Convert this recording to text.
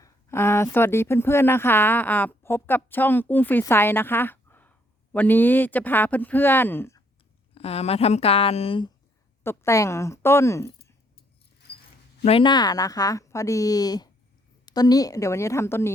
สวัสดีเพื่อนๆนะคะพบกับช่องกุ้งฟรีไซส์นะคะ วันนี้จะพาเพื่อนๆมาทำการ ตกแต่งต้น น้อยหน่านะคะ พอดี ต้นนี้เดี๋ยววันนี้จะทำต้นนี้